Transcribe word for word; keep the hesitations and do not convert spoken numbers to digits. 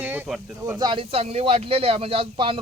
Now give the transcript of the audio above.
मजबूत वाटते पानं. जाडी चांगली वाढलेली आहे, म्हणजे आज पान.